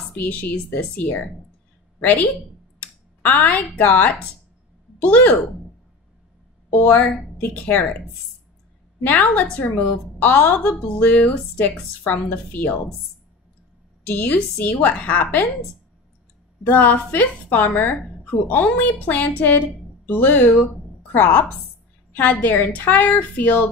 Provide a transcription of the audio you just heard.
Species this year. Ready? I got blue, or the carrots. Now let's remove all the blue sticks from the fields. Do you see what happened? The fifth farmer who only planted blue crops had their entire field.